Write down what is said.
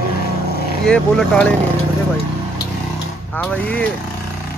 ये बुलेट वाले नहीं है भाई। हाँ भाई।